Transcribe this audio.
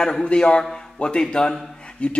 Matter who they are, what they've done, you do.